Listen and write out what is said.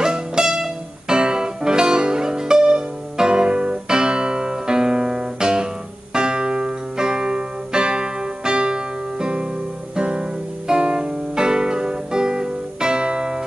(no speech)